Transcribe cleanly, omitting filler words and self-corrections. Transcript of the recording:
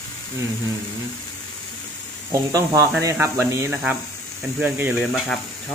คงต้องพอแค่นี้ครับวันนี้นะครับเพื่อนๆก็อย่าลืมนะครับ